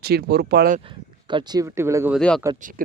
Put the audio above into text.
கட்சியின் பொறுப்பாளர் கட்சியை விட்டு விலகுவது அக்கட்சிக்கு.